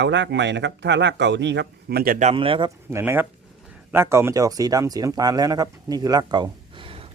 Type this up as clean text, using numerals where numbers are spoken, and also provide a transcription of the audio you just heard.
เอารากใหม่นะครับ ถ้ารากเก่านี่ครับมันจะดำแล้วครับเห็นไหมครับ รากเก่ามันจะออกสีดำสีน้ำตาลแล้วนะครับ นี่คือรากเก่า